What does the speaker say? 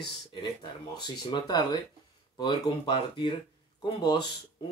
En esta hermosísima tarde, poder compartir con vos.